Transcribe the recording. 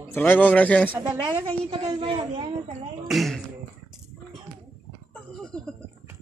Hasta luego, gracias. Hasta luego, señorita, que les vaya bien. Hasta luego.